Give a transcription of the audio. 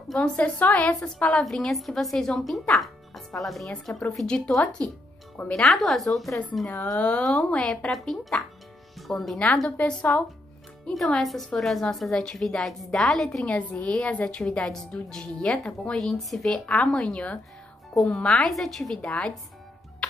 Vão ser só essas palavrinhas que vocês vão pintar, as palavrinhas que a prof ditou aqui. Combinado? As outras não é pra pintar. Combinado, pessoal? Então, essas foram as nossas atividades da letrinha Z, as atividades do dia, tá bom? A gente se vê amanhã com mais atividades.